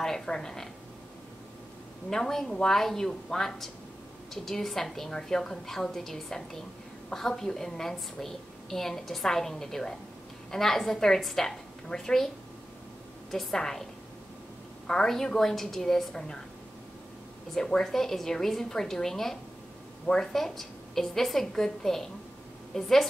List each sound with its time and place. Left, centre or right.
0.0 s a woman's voice: centre
2.0 s a woman's voice: centre
13.3 s a woman's voice: centre
14.9 s a woman's voice: centre
17.6 s a woman's voice: centre